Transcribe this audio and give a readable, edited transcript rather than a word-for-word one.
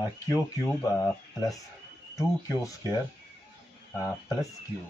Q cube plus 2q square plus q.